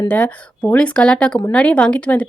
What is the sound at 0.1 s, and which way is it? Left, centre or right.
Speech, left.